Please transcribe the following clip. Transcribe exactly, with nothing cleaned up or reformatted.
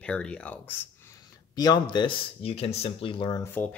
Parity algs. Beyond this, you can simply learn full